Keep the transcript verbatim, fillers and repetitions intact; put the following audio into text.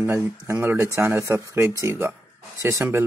നിങ്ങൾ ഞങ്ങളുടെ channel subscribe ചെയ്യുക. ശേഷം ബെൽ.